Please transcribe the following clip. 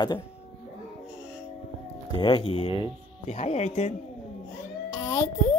There he is. Say hi, Ayrton.